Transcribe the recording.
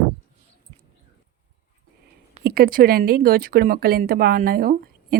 ఇక్కడ చూడండి గోరుచిక్కుడు మొక్కలు ఎంత బాగున్నాయో.